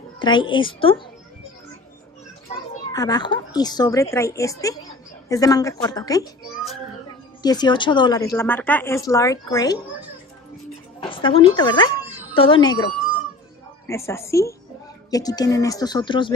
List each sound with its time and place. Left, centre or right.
0.2 s speech: centre
2.9 s speech: centre
7.4 s speech: centre
11.0 s speech: centre